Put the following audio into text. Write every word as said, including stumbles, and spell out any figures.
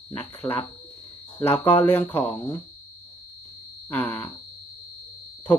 นะครับ แล้วก็เรื่องของ อ่า